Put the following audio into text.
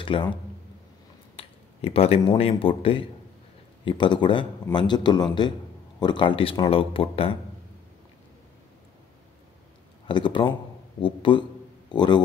வச்சுக்கலாம். இப்போ அதை மூணையும் போட்டு இப்போ அது கூட மஞ்சத்தூள் வந்து ஒரு 1/4 டீஸ்பூன் அளவுக்கு போட்டேன். அதுக்கப்புறம் உப்பு ஒரு